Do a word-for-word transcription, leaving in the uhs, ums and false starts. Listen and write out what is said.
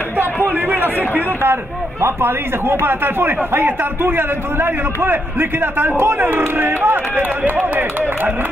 Tapó Olivera, se quedó. Va Padilla, jugó para Talpone. Ahí está Arturia dentro del área, no puede. Le queda Talpone, el remate de Talpone.